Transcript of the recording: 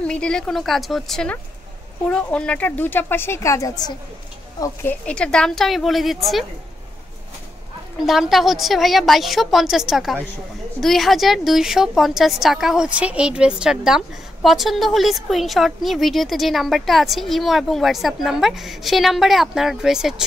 মিডলে কোনো কাজ হচ্ছে না, পুরো ওড়নাটার দুইটা পাশেই কাজ আছে। ওকে, এটার দামটা আমি বলে দিচ্ছি। দামটা হচ্ছে ভাইয়া 2250 টাকা, 2250 টাকা হচ্ছে এই ড্রেসটার দাম। পছন্দ হলে স্ক্রিনশট নিয়ে ভিডিওতে যে নাম্বারটা আছে, ইমো এবং হোয়াটসঅ্যাপ নাম্বার, সেই নাম্বারে আপনারা ড্রেসের।